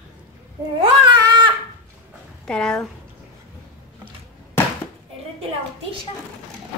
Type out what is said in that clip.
¡Hola! Tarado. El red de la botella.